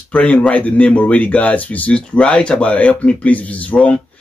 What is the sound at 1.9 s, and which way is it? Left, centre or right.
Speech, left.